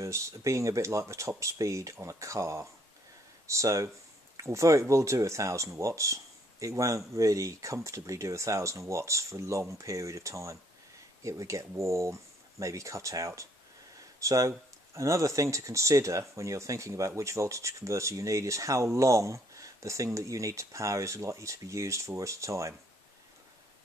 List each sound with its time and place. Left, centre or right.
0.0 s speech: right